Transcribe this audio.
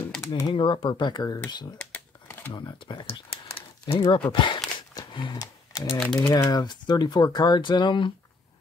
The Hanger Upper Packers. No, not the Packers. The Hanger Upper Packs. And they have 34 cards in them.